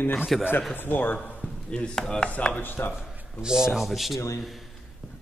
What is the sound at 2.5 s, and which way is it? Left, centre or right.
Speech, left.